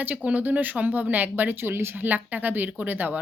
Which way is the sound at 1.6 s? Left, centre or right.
Right.